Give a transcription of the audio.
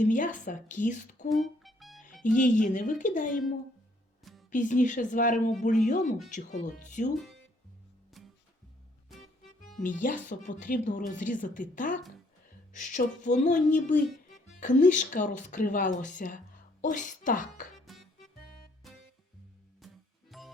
М'яса кістку, її не викидаємо. Пізніше зваримо бульйону чи холодцю. М'ясо потрібно розрізати так, щоб воно ніби книжка розкривалося. Ось так.